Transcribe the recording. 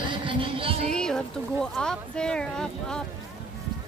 See, you have to go up there, up, up.